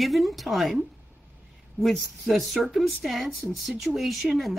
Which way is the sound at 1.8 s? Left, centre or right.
Centre.